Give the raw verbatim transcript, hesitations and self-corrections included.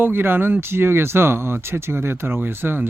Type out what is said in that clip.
이라는 지역에서 어, 채취가 되었다고 해서.